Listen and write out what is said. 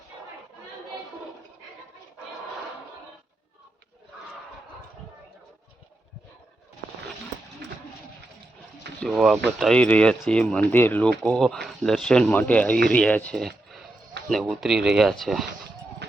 જો આ બતાવી રહ્યા છીએ મંદિર, લોકો દર્શન માટે આવી રહ્યા છે ને ઉતરી રહ્યા છે.